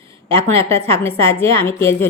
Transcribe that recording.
এখন একটা ছাঁকনির সাহায্যে আমি তেল।